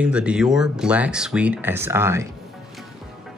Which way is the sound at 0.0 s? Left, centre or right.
Centre.